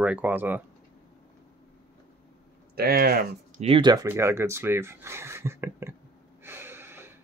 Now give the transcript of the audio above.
Rayquaza. Damn, you definitely got a good sleeve.